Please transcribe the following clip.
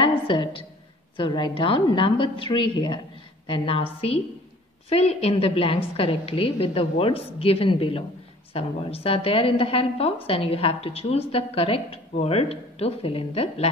Desert. So write down number 3 here. Then now see, fill in the blanks correctly with the words given below. Some words are there in the help box and you have to choose the correct word to fill in the blank.